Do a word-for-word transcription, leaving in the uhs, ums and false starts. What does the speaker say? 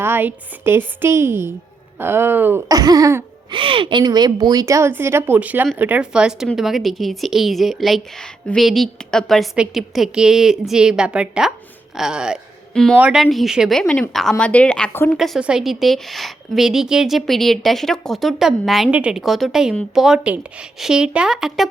It's tasty. Oh, anyway, বইটা হচ্ছে যেটা পড়ছিলাম, ওটার ফার্স্ট আমি তোমাকে দেখিয়ে দিচ্ছি। এই যে লাইক ভেদিক পার্সপেক্টিভ থেকে যে ব্যাপারটা মডার্ন হিসেবে, মানে আমাদের এখনকার সোসাইটিতে ভেদিকের যে পিরিয়ডটা সেটা কতটা ম্যান্ডেটারি, কতটা ইম্পর্টেন্ট, সেইটা একটা।